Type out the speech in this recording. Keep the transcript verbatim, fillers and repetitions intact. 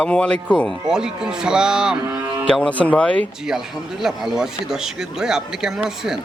আসসালামু আলাইকুম। ওয়ালাইকুম সালাম। কেমন আছেন ভাই? জি আলহামদুলিল্লাহ ভালো আছি, দর্শকের দয়ায়। আপনি কেমন আছেন?